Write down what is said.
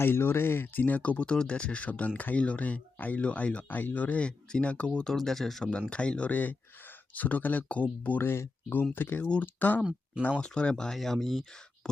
আইলো রে চীনা কবুতর দেশের সব ধান খাইলো রে, আইলো আইলো আইলো রে চীনা কবুতর দেশের সব ধান খাইলো রে। ছোটকালে খুব ভোরে ঘুম থেকে উঠতাম, নামাজ পড়ে ভাই আমি।